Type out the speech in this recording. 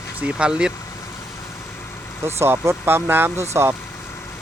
4,000 ลิตร ทดสอบรถปั๊มน้ำทดสอบ